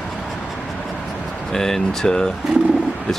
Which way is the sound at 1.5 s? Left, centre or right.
Centre.